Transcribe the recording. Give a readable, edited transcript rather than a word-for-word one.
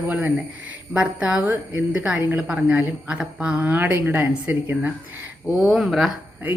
അതുപോലെ തന്നെ ഭർത്താവ് എന്ത് കാര്യങ്ങൾ പറഞ്ഞാലും അതപ്പാടെ ഇങ്ങോട്ട് അനുസരിക്കുന്ന ഓംറ.